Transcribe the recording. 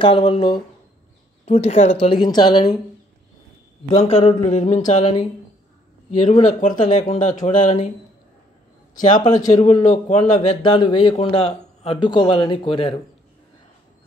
కాలువల్లో తూటికాడ తొలగించాలని, డొంక రోడ్లు నిర్మించాలని, ఎరువుల కొరత లేకుండా చూడాలని, చేపల చెరువుల్లో కోళ్ల వ్యర్థాలు వేయకుండా అడ్డుకోవాలని కోరారు.